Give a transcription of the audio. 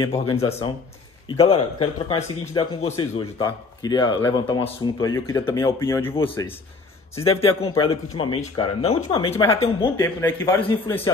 Pra organização. E galera, quero trocar a seguinte ideia com vocês hoje, tá? Queria levantar um assunto aí, eu queria também a opinião de vocês. Vocês devem ter acompanhado aqui ultimamente, cara, não ultimamente, mas já tem um bom tempo, né? Que vários influenciadores